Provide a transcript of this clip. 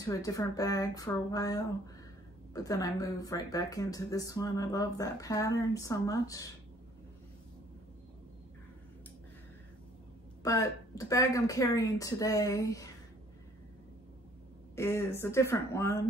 To a different bag for a while, but then I moved right back into this one. I love that pattern so much. But the bag I'm carrying today is a different one.